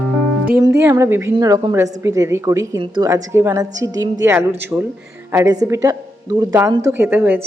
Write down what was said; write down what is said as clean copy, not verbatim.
ডিম দিয়ে আমরা বিভিন্ন রকম রেসিপি রেডি করি, কিন্তু আজকে বানাচ্ছি ডিম দিয়ে আলুর ঝোল। আর রেসিপিটা দুর্দান্ত খেতে হয়েছে।